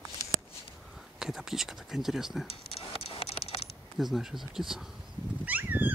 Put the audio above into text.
Какая-то птичка такая интересная. Не знаю, что за птица.